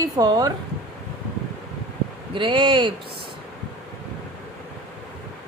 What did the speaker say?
For grapes.